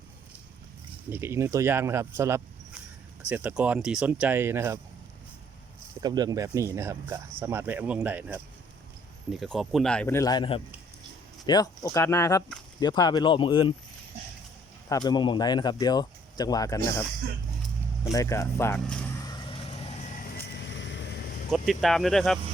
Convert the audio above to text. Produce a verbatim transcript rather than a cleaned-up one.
นี่ก็อีกหนึ่งตัวอย่างนะครับสำหรับ เกษตรกรที่สนใจนะครับ เกี่ยวกับเรื่องแบบนี้นะครับก็สามารถแวะมาเบิ่งได้นะครับ นี่ก็ขอบคุณอ้ายเพิ่นหลายๆนะครับ เดี๋ยวโอกาสหน้าครับ เดี๋ยวพาไปเลาะหม่องอื่น พาไปหมองหม่องใดนะครับ เดี๋ยวจังว่ากันนะครับ จั่งใดก็ฝาก กดติดตามด้วยนะครับ